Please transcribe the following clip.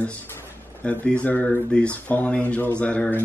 That these are these fallen angels that are in